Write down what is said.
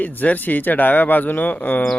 जर शेळीच्या डाव्या बाजूनं.